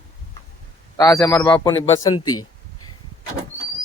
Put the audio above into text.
આ છે મારા બાપુની બસંતી.